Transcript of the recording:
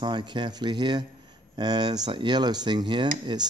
Eye carefully here. It's that yellow thing here. It's